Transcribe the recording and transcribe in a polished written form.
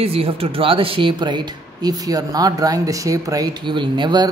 You have to draw the shape right. If you are not drawing the shape right, you will never